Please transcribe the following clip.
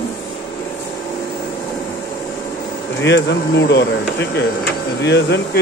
Reagent load हो रहा है, ठीक है। रिएजेंट के।